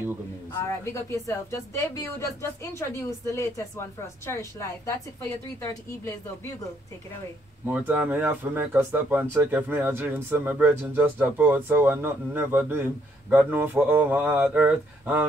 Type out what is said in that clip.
Bugle Music. All right, big up yourself. Just debut, just introduce the latest one for us, Cherish Life. That's it for your 3:30 E-Blaze though. Bugle, take it away. More time I have to make a stop and check if me a dream. So my brethren just drop out, so I nothing never do him. God know for all my heart hurt. And